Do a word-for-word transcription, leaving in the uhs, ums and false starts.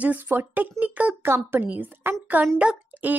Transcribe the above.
For technical companies and conduct a